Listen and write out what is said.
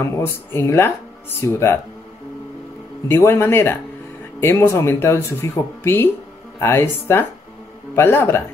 En la ciudad. De igual manera, hemos aumentado el sufijo pi a esta palabra.